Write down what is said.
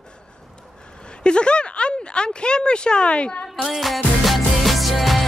He's like, I'm camera shy.